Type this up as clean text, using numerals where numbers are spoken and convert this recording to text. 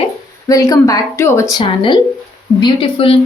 Welcome back to our channel, Beautiful.